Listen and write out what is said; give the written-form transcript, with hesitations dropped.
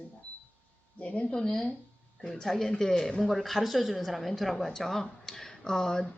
이제 멘토는 그 자기한테 뭔가를 가르쳐 주는 사람 멘토라고 하죠.